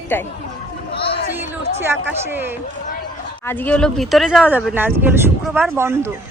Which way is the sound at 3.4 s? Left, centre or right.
Centre.